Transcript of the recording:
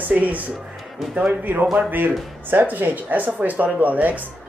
Ser isso. Então ele virou barbeiro. Certo, gente? Essa foi a história do Alex.